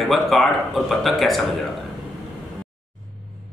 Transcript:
के बाद कार्ड और पत्ता कैसा नजर आता है।